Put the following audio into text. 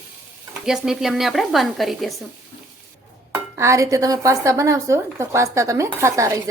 ગેસની ફ્લેમને આપણે બંધ કરી દઈશું. આ રીતે તમે પાસ્તા બનાવશો તો પાસ્તા તમે ખાતા રહી.